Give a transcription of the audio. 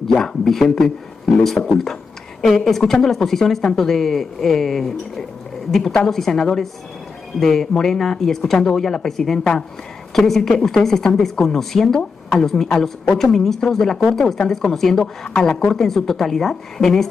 Ya vigente les faculta. Escuchando las posiciones tanto de diputados y senadores de Morena y escuchando hoy a la presidenta, ¿quiere decir que ustedes están desconociendo a los 8 ministros de la Corte o están desconociendo a la Corte en su totalidad en